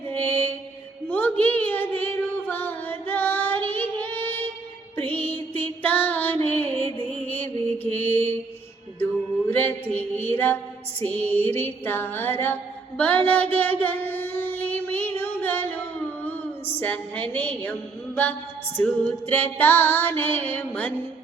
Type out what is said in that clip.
ಮುಗಿಯದಿರುವ ದಾರಿಗೆ ಪ್ರೀತಿ ತಾನೇ ದೀವಿಗೆ. ದೂರ ತೀರ ಸೇರಿತಾರ ಬಳಗದಲ್ಲಿ ಮಿನುಗಲು ಸಹನೆ ಎಂಬ ಸೂತ್ರ ತಾನೇ.